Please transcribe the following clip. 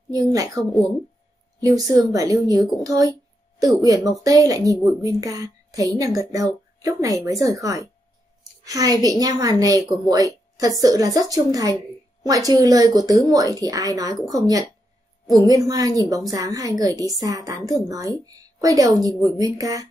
Nhưng lại không uống. Lưu Sương và Lưu Nhứ cũng thôi. Tử Uyển Mộc Tê lại nhìn Bùi Nguyên Ca, thấy nàng gật đầu, lúc này mới rời khỏi. Hai vị nha hoàn này của muội thật sự là rất trung thành, ngoại trừ lời của tứ muội thì ai nói cũng không nhận. Bùi Nguyên Hoa nhìn bóng dáng hai người đi xa tán thưởng nói, quay đầu nhìn Bùi Nguyên Ca.